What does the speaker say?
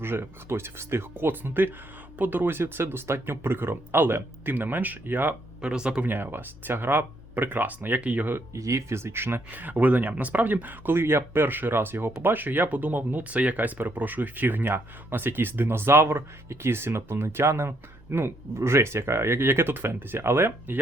Вже хтось встиг коцнути по дорозі, це достатньо прикро. Але, тим не менш, я запевняю вас, ця гра прекрасна, як і її фізичне видання. Насправді, коли я перший раз його побачив, я подумав, ну це якась, перепрошую, фігня. У нас якийсь динозавр, якийсь інопланетянин, ну, жесть яка, яке тут фентезі. Але я